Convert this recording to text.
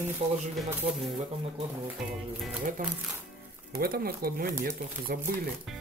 Не положили накладную, в этом накладную положили, в этом накладной нету, забыли.